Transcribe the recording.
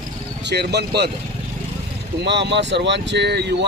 चेअरमनपद तुम्हा आम्हा सर्वांचे युवा.